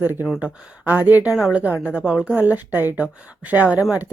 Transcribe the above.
തെറിക്കണം കേട്ടോ. ആദ്യമായിട്ടാണ് അവൾ കാണുന്നത്. അപ്പോൾ അവൾക്ക് നല്ല ഇഷ്ടമായി കേട്ടോ. പക്ഷേ അവരെ മരത്തിൽ.